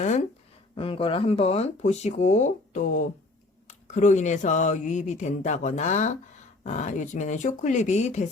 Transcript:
걸 한번 보시고 또 그로 인해서 유입이 된다거나 요즘에는 숏클립이.